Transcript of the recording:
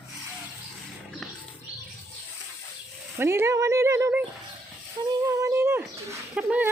มานี่เร็วมานี่เร็วลูกนี่ มานี่เร็วมานี่เร็วจับมือ